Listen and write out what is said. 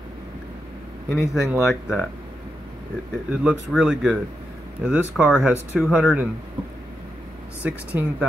Anything like that. It looks really good. Now this car has 216,000.